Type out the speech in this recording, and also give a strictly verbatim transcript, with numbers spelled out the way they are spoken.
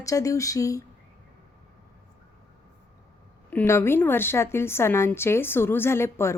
च्या दिवशी. नवीन वर्षातील सणांचे सुरू झाले पर्व.